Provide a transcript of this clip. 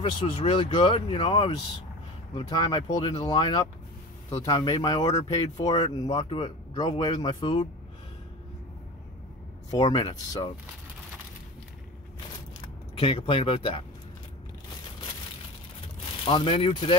Service was really good. You know, I was, from the time I pulled into the lineup till the time I made my order, paid for it, and walked away, drove away with my food, 4 minutes. So can't complain about that. On the menu today,